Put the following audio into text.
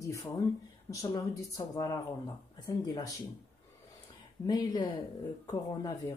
D-yeffɣen, ncallah ur d-yettaweḍ ara ɣur-neɣ. Atan di la Chine. Ma yella coronavirus.